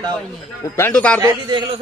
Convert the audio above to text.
वो पैंट उतार दो।